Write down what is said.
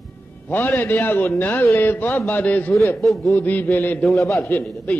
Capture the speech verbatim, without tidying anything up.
ဟောတဲ့တရားကိုနားလည်သွားပါတယ်ဆိုတဲ့ပုဂ္ဂိုလ်ဒီပင်လေဒုလဘဖြစ်နေတယ်သိ။